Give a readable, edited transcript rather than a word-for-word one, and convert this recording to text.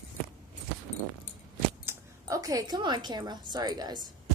Okay, come on, camera. Sorry, guys.